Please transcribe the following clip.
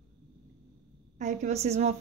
Aí, o que vocês vão